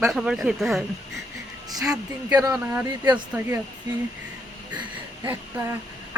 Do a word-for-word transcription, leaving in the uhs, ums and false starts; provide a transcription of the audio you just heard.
খাবার খেতে হয়। সাত দিন কেন না রাস্তা গেছি একটা।